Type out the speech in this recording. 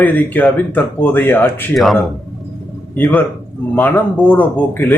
அமெரிக்காவின் தற்போதைய ஆட்சியாளர். இவர் மனம் போன போக்கிலே.